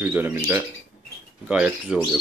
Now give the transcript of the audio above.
Tüy döneminde gayet güzel oluyor.